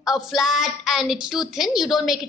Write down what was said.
flat and it's too thin, you don't make it.